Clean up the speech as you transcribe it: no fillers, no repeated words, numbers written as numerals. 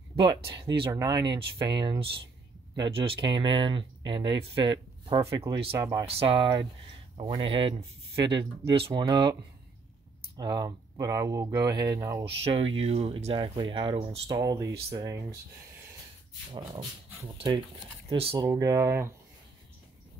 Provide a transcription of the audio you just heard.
But these are 9-inch fans that just came in, and they fit perfectly side by side. I went ahead and fitted this one up, but I will go ahead and I will show you exactly how to install these things. We'll take this little guy.